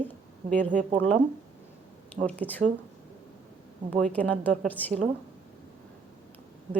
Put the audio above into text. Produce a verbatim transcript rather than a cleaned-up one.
বের হয়ে পড়লাম। ওর কিছু বই কেনার দরকার ছিল।